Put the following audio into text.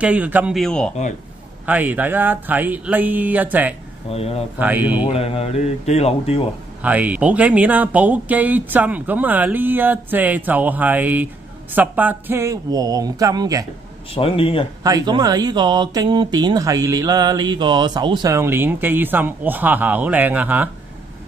機嘅金錶喎。係。係，大家睇呢一隻。係啊，塊面好靚啊！啲機扭雕啊。係寶璣面啦，寶璣針，咁啊呢一隻就係18K 黃金嘅。上鏈嘅。係咁啊！呢個經典系列啦，呢個手上鏈機芯，哇，好靚啊吓！